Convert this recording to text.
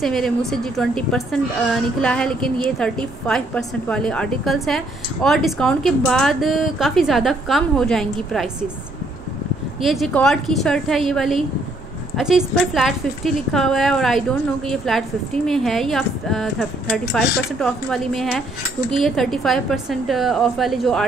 मेरे मुँह से जी 20% निकला है, लेकिन ये 35% वाले आर्टिकल्स हैं और डिस्काउंट के बाद काफ़ी ज़्यादा कम हो जाएंगी प्राइसेस। ये जिकॉर्ड की शर्ट है ये वाली। अच्छा, इस पर फ्लैट 50 लिखा हुआ है और I don't know कि ये फ्लैट 50 में है या 35% ऑफ वाली में है, क्योंकि ये 35% ऑफ वाले जो।